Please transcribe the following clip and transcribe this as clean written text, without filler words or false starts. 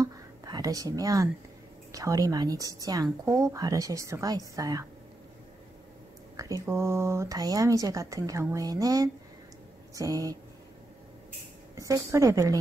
바르시면 결이 많이 지지 않고 바르실 수가 있어요. 그리고 다이아미젤 같은 경우에는 이제 self leveling.